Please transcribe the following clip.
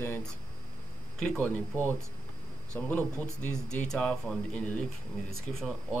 Click on import. So I'm going to put this data in the link in the description.